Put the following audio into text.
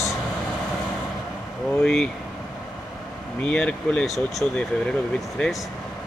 Hoy, miércoles 8 de febrero de 2023.